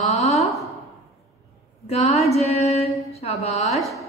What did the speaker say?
गाजर। शाबाश।